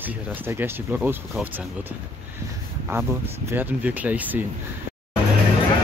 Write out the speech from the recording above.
Sicher, dass der Gästeblock ausverkauft sein wird. Aber das werden wir gleich sehen.